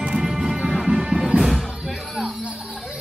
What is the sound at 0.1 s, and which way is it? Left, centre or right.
Music, centre.